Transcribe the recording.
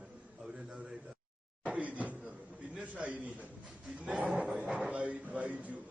അവരെല്ലാവരായിട്ട് പ്രീതി, പിന്നെ ഷൈനി, പിന്നെ ബൈജു.